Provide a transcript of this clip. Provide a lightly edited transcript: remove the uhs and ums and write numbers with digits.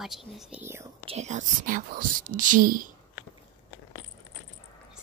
Watching this video, check out Snaffles G.